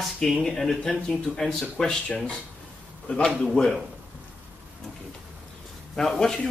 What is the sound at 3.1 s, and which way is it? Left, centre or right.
Speech, centre.